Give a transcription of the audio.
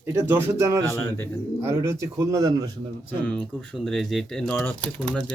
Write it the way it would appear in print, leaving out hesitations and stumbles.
এটা যশোর জেনারেশন দেখেন। আর ওটা হচ্ছে খুলনা জেনারেশনের, বুঝছেন? খুব সুন্দর। এই যে এটা নর হচ্ছে খুলনা।